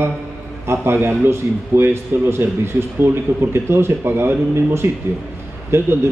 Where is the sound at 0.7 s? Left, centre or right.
Right.